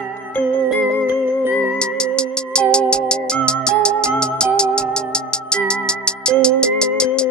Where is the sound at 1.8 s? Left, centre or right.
Centre.